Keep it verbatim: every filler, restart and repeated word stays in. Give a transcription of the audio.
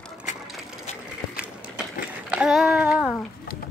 Uh.